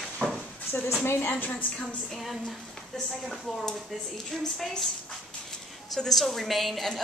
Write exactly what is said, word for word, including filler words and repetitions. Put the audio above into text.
So this main entrance comes in the second floor with this atrium space. So this will remain an